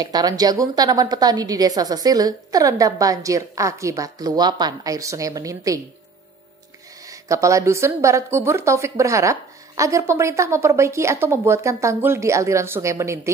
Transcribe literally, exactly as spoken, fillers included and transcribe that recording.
Hektaran jagung tanaman petani di Desa Sesele terendam banjir akibat luapan air Sungai Meninting. Kepala Dusun Barat Kubur Taufik berharap agar pemerintah memperbaiki atau membuatkan tanggul di aliran Sungai Meninting.